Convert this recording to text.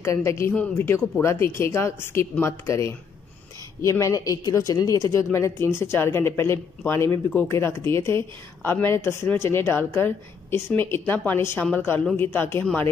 करने लगी हूँ। वीडियो को पूरा देखिएगा, स्किप मत करें। ये मैंने 1 किलो चने लिए थे जो मैंने 3 से 4 घंटे पहले पानी में भिगो के रख दिए थे। अब मैंने तसले में चने डालकर इसमें इतना पानी शामिल कर लूँगी ताकि हमारे।